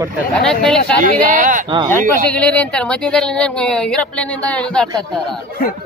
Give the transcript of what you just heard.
Kanakanahalli stop ಇದೆ, ಇಳೀರಿ ಅಂತಾರೆ. ಮಧ್ಯದಲ್ಲಿ ಏರೋಪ್ಲೇನ್ ಇಂದ ಇಳಿದಾಡ್ತಾ ಇರ್ತಾರೆ.